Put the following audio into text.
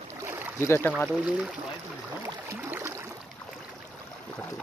जी का टंगा दो जोड़ी।